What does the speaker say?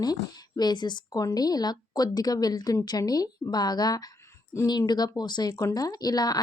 వేసేసుకోండి. ఇలా కొద్దిగా వెలుతుంచండి, బాగా నిండుగా పోసేయకుండా ఇలా.